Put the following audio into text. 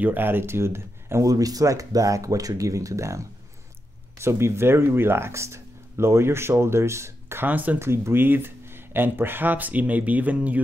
Your attitude and will reflect back what you're giving to them. So be very relaxed. Lower your shoulders, constantly breathe, and perhaps it may be even